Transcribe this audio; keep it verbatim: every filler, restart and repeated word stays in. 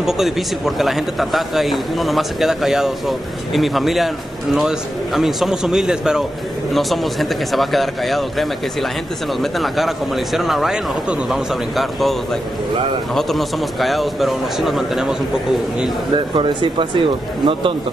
Un poco difícil porque la gente te ataca y uno nomás se queda callado. So, y mi familia no es, I mean, somos humildes, pero no somos gente que se va a quedar callado. Créeme que si la gente se nos mete en la cara como le hicieron a Ryan, nosotros nos vamos a brincar todos. Like, nosotros no somos callados, pero nos, sí nos mantenemos un poco humildes. De- por decir pasivo, no tonto.